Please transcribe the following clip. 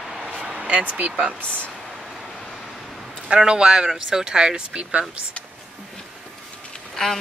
And speed bumps. I don't know why, but I'm so tired of speed bumps.